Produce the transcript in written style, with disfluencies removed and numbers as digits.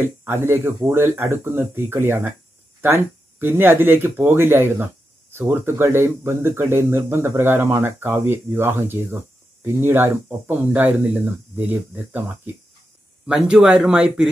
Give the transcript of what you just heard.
അതിലേക്ക് കൂടുതൽ അടുക്കുന്ന തീക്കളിയാണ്. താൻ പിന്നെ അതിലേക്ക് പോകില്ലായിരുന്നു. സുഹൃത്തുക്കളുടെയും ബന്ധുക്കളുടെയും നിർബന്ധപ്രകാരമാണ് കാവ്യയെ വിവാഹം ചെയ്തതും. പിന്നീടാരും ഒപ്പമുണ്ടായിരുന്നില്ലെന്നും ദിലീപ് വ്യക്തമാക്കി. മഞ്ജു വാര്യരുമായി.